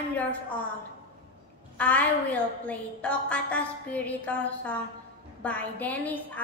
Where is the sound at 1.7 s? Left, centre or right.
Centre.